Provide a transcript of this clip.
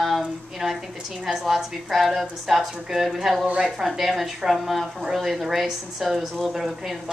You know, I think the team has a lot to be proud of. The stops were good. We had a little right front damage from early in the race, and so it was a little bit of a pain in the butt.